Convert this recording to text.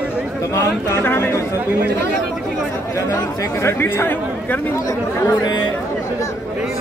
तमाम तालुकों के सदूर, general secretary, पूरे।